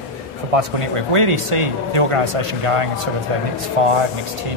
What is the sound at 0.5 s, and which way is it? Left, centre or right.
Speech, right.